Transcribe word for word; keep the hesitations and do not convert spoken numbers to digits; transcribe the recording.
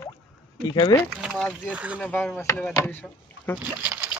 কি খাবে? মাছ দিয়ে তুমি না বারো মাস লেবার দিবি সব।